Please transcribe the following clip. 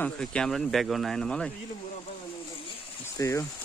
खै क्यामेरा पनि ब्याक गर्न आएन मलाई। यस्तै हो।